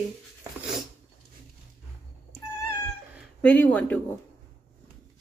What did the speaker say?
Where do you want to go?